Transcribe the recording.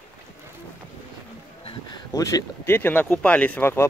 Лучше дети накупались в аквапарке.